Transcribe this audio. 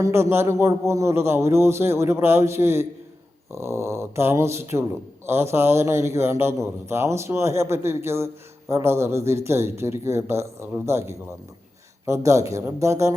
എന്നാലും കുഴപ്പമൊന്നുമില്ല. ഒരു ദിവസമേ ഒരു പ്രാവശ്യമേ താമസിച്ചുള്ളൂ. ആ സാധനം എനിക്ക് വേണ്ടാന്ന് പറഞ്ഞു. താമസിച്ച് പോയാൽ പറ്റി എനിക്കത് വേണ്ടാന്ന് പറഞ്ഞു. തിരിച്ചയച്ചു. എനിക്ക് വേണ്ട, റദ്ദാക്കിക്കോളാൻ പറഞ്ഞു. റദ്ദാക്കാൻ.